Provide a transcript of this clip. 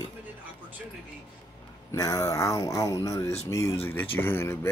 Now, I don't none of this music that you hear in the back.